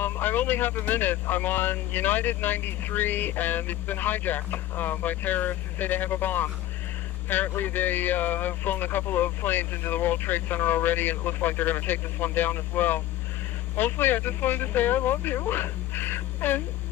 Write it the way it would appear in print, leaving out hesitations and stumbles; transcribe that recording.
I only have a minute. I'm on United 93, and it's been hijacked by terrorists who say they have a bomb. Apparently, they have flown a couple of planes into the World Trade Center already, and it looks like they're going to take this one down as well. Mostly, I just wanted to say I love you. And